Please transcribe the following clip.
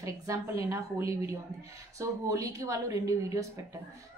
For example నిన్న Holi video ఉంది. So హోలీకి వాళ్ళు 2 వీడియోస్ పెట్టారు.